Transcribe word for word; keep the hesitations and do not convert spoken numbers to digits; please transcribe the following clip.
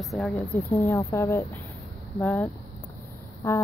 I'll get zucchini off of it, but I